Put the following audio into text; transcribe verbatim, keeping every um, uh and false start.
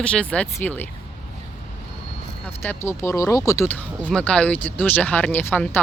Вже зацвіли. А в теплу пору року тут вмикають дуже гарні фонтани.